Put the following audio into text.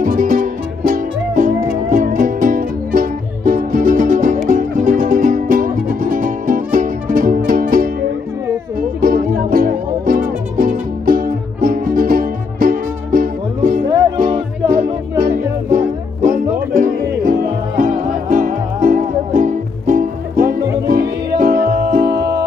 Son luceros que alumbran mi alma cuando me miran. Cuando me miran.